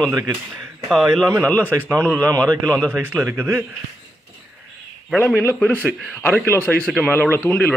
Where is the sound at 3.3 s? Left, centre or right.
Right.